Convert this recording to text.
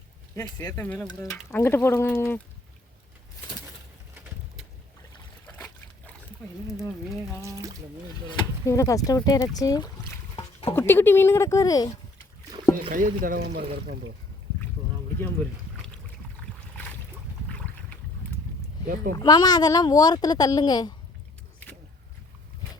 ஏ சேத்த மேலே போடாது. அங்கிட்டு போடுங்க. என்ன மீனே காணோம். இவ்வளோ கஷ்டப்பட்டு இறைச்சி குட்டி குட்டி மீன் கிடக்குவாரு. கையை வச்சு தடவை பாரு, கருப்பான் போ. நான் பிடிக்காம பாரு. எப்போ? மாமா, அதெல்லாம் ஓரத்தில் தள்ளுங்க.